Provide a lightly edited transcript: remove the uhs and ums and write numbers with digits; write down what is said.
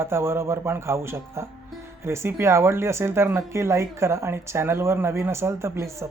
भाताबरोबर पण खाऊ शकता. रेसिपी आवडली असेल तर नक्की लाईक करा आणि चॅनलवर नवीन असाल तर प्लीज.